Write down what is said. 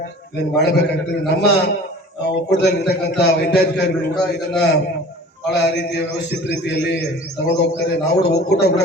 ಇದನ್ನು ಮಾಡಬೇಕಾಗ್ತದೆ. ನಮ್ಮ ಒಕ್ಕೂಟದಲ್ಲಿರ್ತಕ್ಕಂಥ ವೈದ್ಯಾಧಿಕಾರಿಗಳು ಕೂಡ ಇದನ್ನ ಬಹಳ ರೀತಿಯ ವ್ಯವಸ್ಥಿತ ರೀತಿಯಲ್ಲಿ ತಗೊಂಡು ಹೋಗ್ತಾರೆ. ನಾವು ಕೂಡ ಒಕ್ಕೂಟ ಕೂಡ.